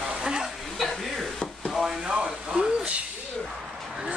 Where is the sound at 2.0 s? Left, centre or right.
Right.